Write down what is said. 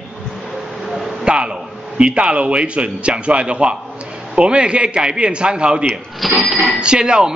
大楼，以大楼为准讲出来的话，我们也可以改变参考点。现在我们。